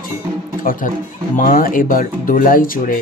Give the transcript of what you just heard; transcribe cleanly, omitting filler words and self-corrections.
অর্থাৎ মা এবার দোলায় চড়ে।